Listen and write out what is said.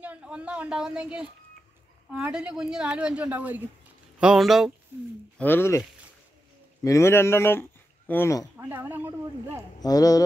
ഒന്നാ ഉണ്ടാവുന്നെങ്കിൽ ആടിന് കുഞ്ഞ് നാലും അഞ്ചും ഉണ്ടാവുമായിരിക്കും. ആ ഉണ്ടാവും, അതല്ലേ മിനിമം രണ്ടെണ്ണം മൂന്നോ. അവനങ്ങോട്ട് പോയിട്ടില്ലേ? അതിലെ.